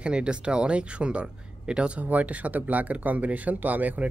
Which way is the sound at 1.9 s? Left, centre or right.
Right.